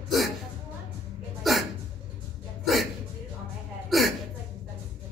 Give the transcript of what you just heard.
Shampoo on, it like gets accumulated on my head. It's like.